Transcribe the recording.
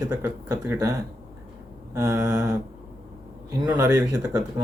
விஷயத்தை கற்றுக்கிட்டேன். இன்னும் நிறைய விஷயத்தை கற்றுக்கணும்.